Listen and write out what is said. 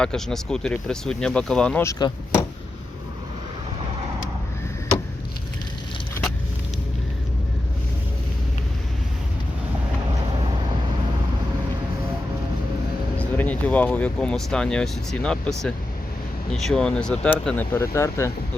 Також на скутері присутня бокова ножка. Зверніть увагу, в якому стані ось ці надписи. Нічого не затерте, не перетерте.